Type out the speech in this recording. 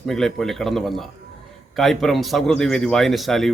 പോലെ കടന്നു വന്ന കായിപ്പുറം സൗഹൃദവേദി വായനശാലയുടെ.